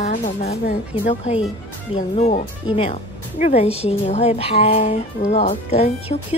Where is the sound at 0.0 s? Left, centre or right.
Left.